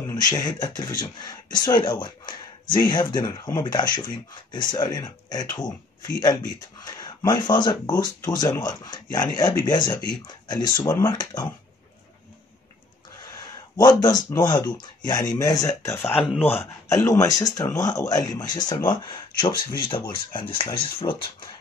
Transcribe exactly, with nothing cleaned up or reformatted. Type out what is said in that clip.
نشاهد التلفزيون. السؤال الأول، they have dinner، هما بيتعشوا فين؟ لسه قال هنا at home، في البيت. My father goes to the نقط، يعني أبي بيذهب إيه؟ قال لي السوبر ماركت أهو. What does نهى do؟ يعني ماذا تفعل نهى؟ قال له my sister نهى، أو قال لي my sister نهى chops vegetables and slices fruit.